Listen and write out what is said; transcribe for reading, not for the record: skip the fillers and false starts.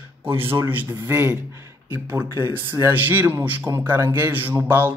com os olhos de ver. E porque se agirmos como caranguejos no balde,